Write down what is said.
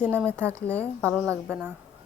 নামে থাকলে ভালো লাগবে না।